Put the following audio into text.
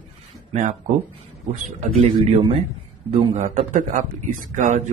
मैं आपको उस अगले वीडियो में दूंगा। तब तक आप इसका जो